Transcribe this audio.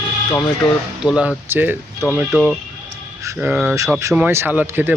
Tomato তোলা হচ্ছে। Tomato সবসময় সালাদ খেতে।